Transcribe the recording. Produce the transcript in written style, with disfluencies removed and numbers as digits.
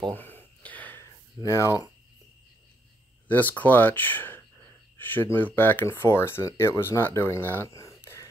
Now, this clutch should move back and forth, and it was not doing that.